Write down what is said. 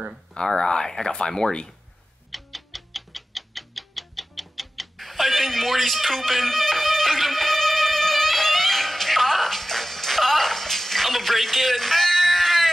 All right, I got to find Morty. I think Morty's pooping. Look at him. I'm gonna break in. Hey!